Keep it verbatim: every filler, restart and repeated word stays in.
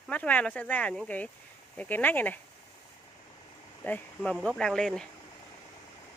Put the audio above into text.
Mắt hoa nó sẽ ra ở những cái cái, cái nách này này. Đây, mầm gốc đang lên này.